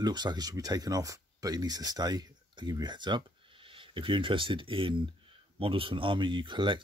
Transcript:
Looks like it should be taken off, but it needs to stay. I'll give you a heads up. If you're interested in models from an army you collect,